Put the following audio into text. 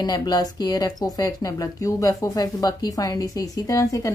Nabla square f of x, nabla cube f of x, बाकी find इसे इसी तरह से करना।